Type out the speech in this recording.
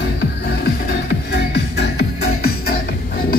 (no speech)